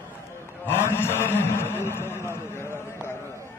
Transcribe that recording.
ہاں جی، چلو جی۔